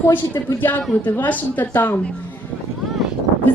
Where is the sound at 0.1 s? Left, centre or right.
Left.